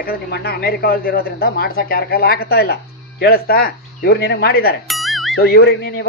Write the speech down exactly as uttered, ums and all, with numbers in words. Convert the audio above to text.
ಯಾಕಂದ್ರೆ ನಿಮ್ಮ ಅಣ್ಣ ಅಮೇರಿಕಾ ಇರೋದ್ರಿಂದ ಮಾಡ್ಸಕ್ಕೆ ಯಾರ ಕೈಲಿ ಆಗ್ತಾ ಇಲ್ಲ, ಕೇಳಿಸ್ತಾ? ಇವ್ರು ನಿನಗೆ ಮಾಡಿದ್ದಾರೆ. ಸೊ ಇವ್ರಿಗೆ ನೀನು.